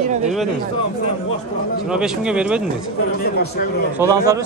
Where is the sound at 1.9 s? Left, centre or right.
Centre.